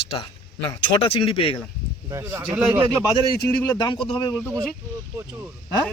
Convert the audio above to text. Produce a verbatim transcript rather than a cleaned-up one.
না, ছটা চিংড়ি পেয়ে গেলাম। যেগুলো এগুলো এগুলো বাজারে এই চিংড়িগুলোর দাম কত হবে বলতো বসি? প্রচুর। হ্যাঁ।